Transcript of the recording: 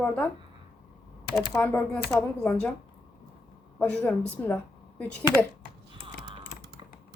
Bu arada. Evet, Feinberg'ün hesabını kullanacağım. Başlıyorum. Bismillah. 3, 2, 1.